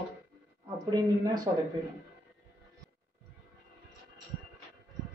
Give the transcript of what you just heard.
அப்படின்னீங்கன்னா சொதப்பிடும்.